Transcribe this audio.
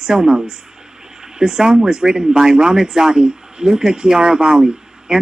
Somos. The song was written by Ramazzotti, Luca Chiaravalli,